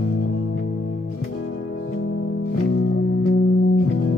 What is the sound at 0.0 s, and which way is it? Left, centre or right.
Music, left.